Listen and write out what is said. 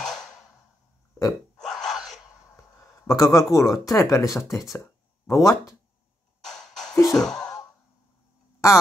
Manca qualcuno, tre per l'esattezza. Ma what? Chi sono? Ah,